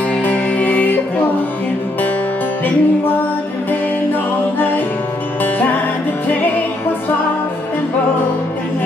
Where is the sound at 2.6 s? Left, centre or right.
Left.